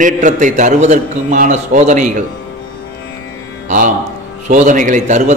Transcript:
முன்னேற்றத்தை தருவதற்குமான சோதனைகள். ஆம், சோதனைகளை.